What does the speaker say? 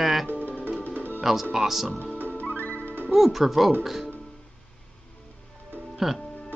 That was awesome. Ooh, provoke. Huh.